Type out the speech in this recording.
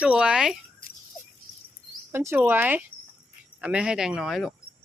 สวย คนสวย อ่ะแม่ให้แดงน้อยลูก